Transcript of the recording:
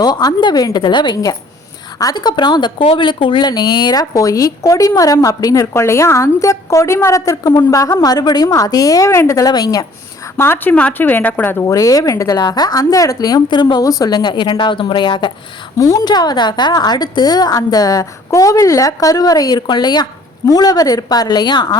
அந்த வேண்டுதலை வைங்க. அதுக்கப்புறம் அந்த கோவிலுக்கு உள்ள நேராக போய் கொடிமரம் அப்படின்னு இருக்கும் இல்லையா, அந்த கொடிமரத்திற்கு முன்பாக மறுபடியும் அதே வேண்டுதலை வைங்க. மாற்றி மாற்றி வேண்டக்கூடாது, ஒரே வேண்டுதலாக அந்த இடத்துலையும் திரும்பவும் சொல்லுங்க இரண்டாவது முறையாக. மூன்றாவதாக அடுத்து அந்த கோவிலில் கருவறை இருக்கும் இல்லையா, மூலவர் இருப்பார் இல்லையா,